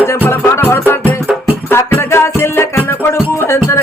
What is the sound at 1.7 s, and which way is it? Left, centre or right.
Music, left.